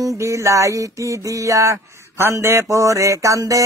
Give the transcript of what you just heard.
দিলাই কি দিয়া, ফান্দে পরে কান্দে।